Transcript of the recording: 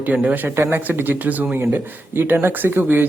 ഉണ്ട്. പക്ഷേ 10x digital zooming ഉണ്ട്. ഈ 10x ഒക്കെ ഉപയോഗിച്ച്.